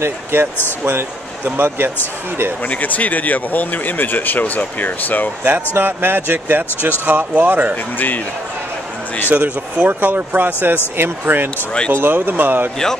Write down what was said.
The mug gets heated. When it gets heated, you have a whole new image that shows up here. So that's not magic, that's just hot water. Indeed. Indeed. So there's a four-color process imprint below the mug. Yep.